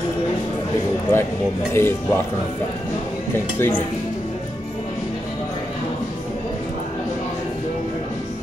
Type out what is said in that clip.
That big old black woman's head's blocking her. Can't see me.